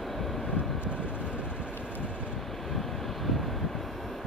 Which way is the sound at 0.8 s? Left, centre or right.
Right.